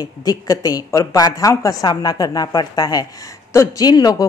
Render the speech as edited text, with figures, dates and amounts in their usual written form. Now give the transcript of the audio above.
दिक्कतें और बाधाओं का सामना करना पड़ता है। तो जिन लोगों